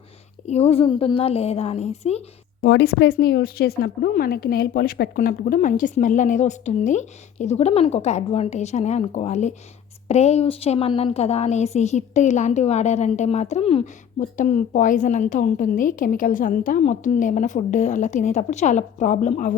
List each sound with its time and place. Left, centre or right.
0.4 s a woman's voice: left
2.6 s a woman's voice: left